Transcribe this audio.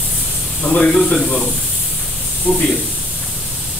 Number 25 வரும் கூப்பியல்.